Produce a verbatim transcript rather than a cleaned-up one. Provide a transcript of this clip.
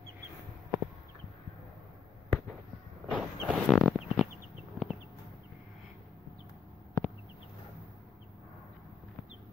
(no speech)